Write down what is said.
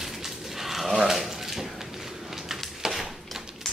All right.